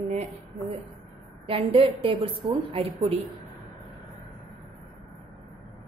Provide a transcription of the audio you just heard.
പിന്നെ ഇത് 2 table spoon അരിപ്പൊടി.